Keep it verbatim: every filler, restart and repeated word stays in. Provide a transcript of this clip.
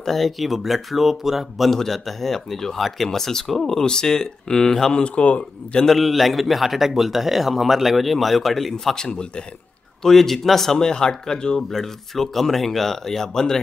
है कि वो ब्लड फ्लो पूरा बंद हो जाता है अपने जो हार्ट के मसल्स को, और उससे हम उसको जनरल लैंग्वेज में हार्ट अटैक बोलता है, हम हमारे लैंग्वेज में मायोकार्डियल इन्फार्क्शन बोलते हैं। तो ये जितना समय हार्ट का जो ब्लड फ्लो कम रहेगा या बंद रहेगा।